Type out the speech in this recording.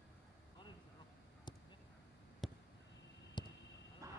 Baru disuruh.